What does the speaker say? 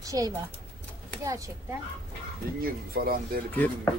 Şey var. Gerçekten. 1000 yıl falan değil.